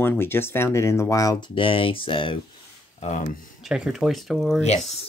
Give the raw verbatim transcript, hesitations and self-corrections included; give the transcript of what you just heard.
We just found it in the wild today, so... Um, Check your toy stores. Yes.